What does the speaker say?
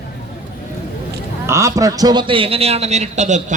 ആ പ്രക്ഷോഭത്തെ എങ്ങനെയാണ് നേരിട്ടത്?